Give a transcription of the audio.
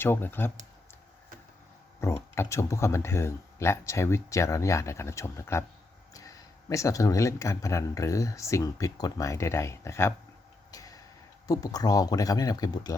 โชคนะครับ โปรดรับชมเพื่อความบันเทิง และใช้วิจารณญาณในการรับชมนะครับ ไม่สนับสนุนให้เล่นการพนันหรือสิ่งผิดกฎหมายใด ๆ นะครับ ผู้ปกครองควรให้คำแนะนำแก่บุตรหลาน